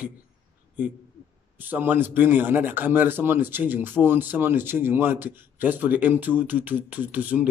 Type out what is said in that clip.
Someone is bringing another camera, someone is changing phones, someone is changing what, just for the M2 to zoom.